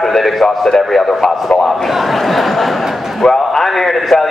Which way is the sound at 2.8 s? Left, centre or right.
Centre.